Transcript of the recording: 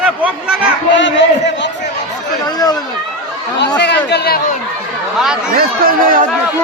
এখন রেস্ট।